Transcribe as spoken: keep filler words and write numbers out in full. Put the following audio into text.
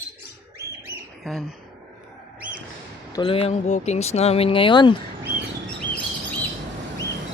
Yan. Tuloy ang bookings namin ngayon.